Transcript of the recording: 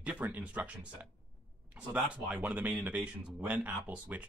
Different instruction set. So that's why one of the main innovations when Apple switched